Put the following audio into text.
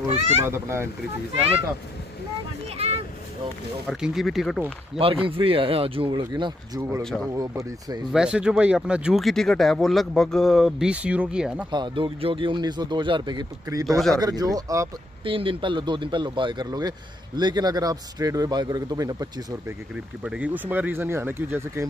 और उसके बाद अपना एंट्री फीस है बेटा। पार्किंग की भी टिकट हो? पार्किंग फ्री है यहाँ जू वालों की ना, जू वालों की। तो वो बड़ी सही। वैसे जो भाई अपना जू की टिकट है वो लगभग 20 यूरो की है ना? हाँ, दो जो कि 1900 2000 रुपये के करीब है। अगर जो आप 3 दिन पहले 2 दिन पहले बाय कर लोगे, लेकिन अगर आप straight way bye करोगे तो भाई ना 2500 रुपये के करीब की पड़ेगी। उसमें रीज़न ये है ना कि जैसे कई।